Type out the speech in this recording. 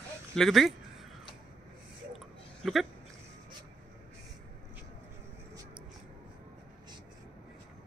লেগে দেখি, লুক।